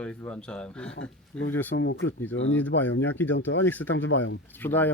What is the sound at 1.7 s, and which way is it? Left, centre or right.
Speech, left.